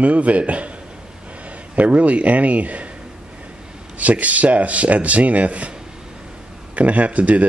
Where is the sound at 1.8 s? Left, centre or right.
Right.